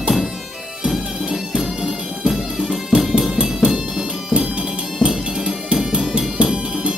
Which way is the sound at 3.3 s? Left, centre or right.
Right.